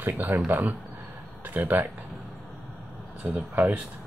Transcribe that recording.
Click the home button to go back to the post.